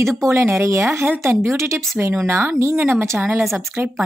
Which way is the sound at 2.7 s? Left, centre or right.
Right.